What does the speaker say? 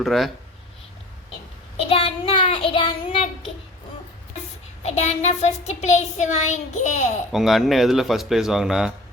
சொல்கிற? இது அண்ணா first place வாங்கி. உங்கள் அண்ணன் எதில் ஃபஸ்ட் ப்ளேஸ் வாங்கினா?